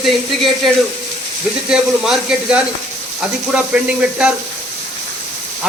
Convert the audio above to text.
Integrated vegetable market కానీ అది కూడా పెండింగ్ పెట్టారు.